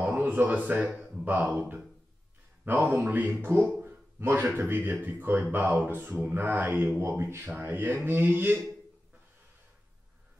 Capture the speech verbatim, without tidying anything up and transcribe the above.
Zove se baud. Na ovom linku možete vidjeti koji baud su najuobičajeniji.